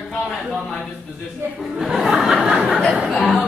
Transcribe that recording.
Comment on my disposition. Wow.